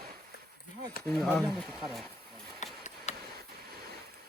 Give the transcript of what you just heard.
Şimdi